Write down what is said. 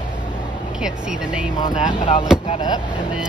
Can't see the name on that, but I'll look that up. And then